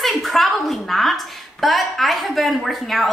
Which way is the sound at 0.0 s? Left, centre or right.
Centre.